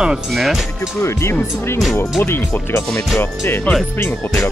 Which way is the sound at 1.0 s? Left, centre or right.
Left.